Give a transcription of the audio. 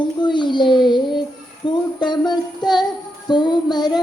പൂങ്കുയിലേ കൂട്ടമൊത്ത പൂമര.